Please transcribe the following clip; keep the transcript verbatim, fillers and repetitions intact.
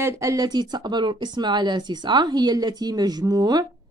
التي تقبل القسمة على تسعة هي التي مجموع.